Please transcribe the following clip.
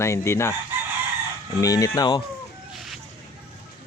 Hindi na. Uminit na oh.